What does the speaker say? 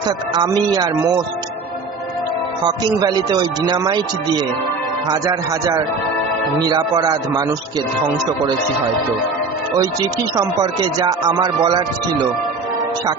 অর্থাৎ আমি আর most Hawking ভ্যালিতে ওই ডিনামাইট দিয়ে হাজার হাজার নিরাপরাধ মানুষকে ধ্বংস করেছি হয়তো। ওই চিঠি সম্পর্কে যা আমার বলার ছিল।